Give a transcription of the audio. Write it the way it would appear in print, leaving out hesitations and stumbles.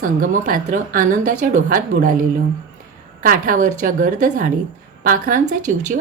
संगमपात्र आनंदाच्या डोहात बुडालेलं. काठावरच्या गर्द झाडीत पाखरांचा चिवचिवाट.